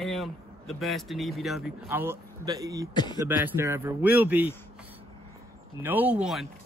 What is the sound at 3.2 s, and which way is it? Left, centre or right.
A man's voice, centre.